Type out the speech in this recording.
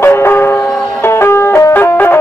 (no speech)